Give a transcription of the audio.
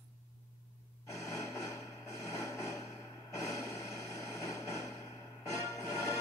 (no speech)